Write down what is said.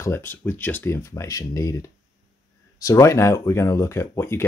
clips with just the information needed. So right now we're going to look at what you get.